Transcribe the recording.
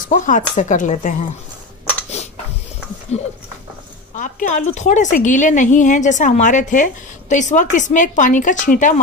इसको हाथ से कर लेते हैं। आपके आलू थोड़े से गीले नहीं हैं जैसे हमारे थे, तो इस वक्त इसमें एक पानी का छींटा।